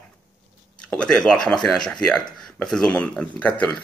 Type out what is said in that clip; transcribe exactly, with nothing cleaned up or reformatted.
وبعتقد واضحة، ما فينا نشرح فيها أكثر، ما في لزوم نكتر.